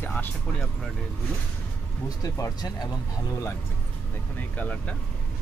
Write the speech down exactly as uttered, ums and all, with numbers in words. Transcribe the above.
আশা করি আপনারা ড্রেসগুলো বুঝতে পারছেন এবং ভালো লাগবে। দেখুন এই কালারটা।